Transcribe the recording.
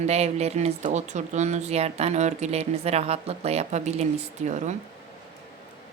Evlerinizde oturduğunuz yerden örgülerinizi rahatlıkla yapabilin istiyorum.